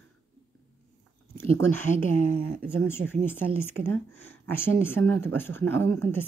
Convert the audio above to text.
يكون حاجة زي ما أنتم شايفين السلس كده، عشان السمنة تبقى سخنة قوي ممكن.